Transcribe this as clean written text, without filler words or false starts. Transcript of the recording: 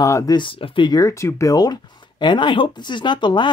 this figure to build. And I hope this is not the last.